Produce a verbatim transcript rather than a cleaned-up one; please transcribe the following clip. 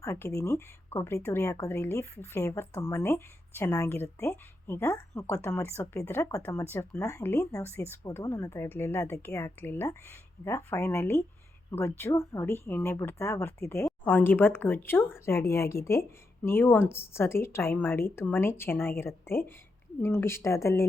ಹಾಕಿದ್ದೀನಿ. ಕೊಬ್ಬರಿ ತುರಿ ಹಾಕೋದ್ರೆ ಇಲ್ಲಿ ಫ್ಲೇವರ್ ತುಂಬಾ ಚೆನ್ನಾಗಿರುತ್ತೆ. ಈಗ ಕೊತ್ತಂಬರಿ ಸೊಪ್ಪಿದ್ರೆ ಕೊತ್ತಂಬರಿ ಸೊಪ್ಪನ್ನ ಇಲ್ಲಿ ನಾವು ಸೇರಿಸ್ಬೋದು. ನನ್ನ ಹತ್ರ ಇರಲಿಲ್ಲ, ಅದಕ್ಕೆ ಹಾಕಲಿಲ್ಲ. ಈಗ ಫೈನಲಿ ಗೊಜ್ಜು ನೋಡಿ ಎಣ್ಣೆ ಬಿಡ್ತಾ ಬರ್ತಿದೆ. ವಾಂಗಿಬಾತ್ ಗೊಜ್ಜು ರೆಡಿಯಾಗಿದೆ. ನೀವು ಒಂದು ಸರಿ ಟ್ರೈ ಮಾಡಿ, ತುಂಬಾ ಚೆನ್ನಾಗಿರುತ್ತೆ. ನಿಮ್ಗೆ ಇಷ್ಟ ಆದಲ್ಲಿ.